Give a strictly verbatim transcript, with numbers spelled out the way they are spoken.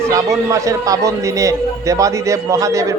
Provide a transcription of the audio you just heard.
শ্রাবণ মাসের পাবন দিনে দেবাদিদেব মহাদেবের।